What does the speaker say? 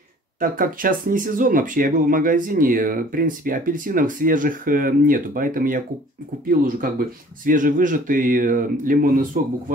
Так как сейчас не сезон вообще, я был в магазине, в принципе, апельсинов свежих нету, поэтому я купил уже как бы свежевыжатый лимонный сок.